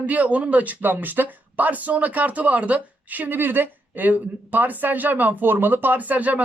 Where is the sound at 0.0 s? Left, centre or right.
Right.